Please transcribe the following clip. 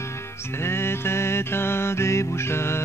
C'était un déboucheur.